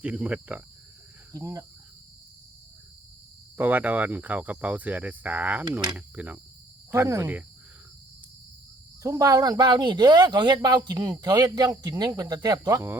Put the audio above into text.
กินหมดต่อ กินน่ะ ประวัติเอาอันเข้ากระเป๋าเสือได้สามหน่วยพี่น้อง เพิ่น ทันพอดี ซุมบ่าวนั่นบ่าวนี่เด้เขาเฮ็ดบ่าวกิน เขาเฮ็ดยังกินยังเป็นตาแซ่บตัว โอ้